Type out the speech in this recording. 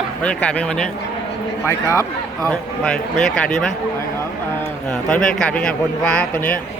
บรรยากาศเป็นวันนี้ ไปครับเอา ไม่บรรยากาศดีไหม ไปครับ ตอนนี้บรรยากาศเป็นไงบนฟ้าตอนนี้